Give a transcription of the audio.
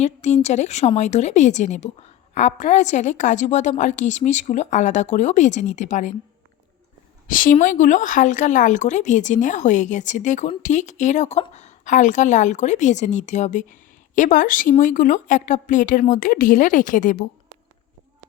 Minute 3-4 সময় ধরে ভেজে নেব। আপনারা চাইলে কাজু বাদাম আর কিশমিশগুলো আলাদা করেও ভেজে নিতে পারেন। সিমইগুলো হালকা লাল করে ভেজে নেওয়া হয়ে গেছে। দেখুন, ঠিক এরকম হালকা লাল করে ভেজে নিতে হবে। এবার সিমইগুলো একটা প্লেটের মধ্যে ঢেলে রেখে দেব।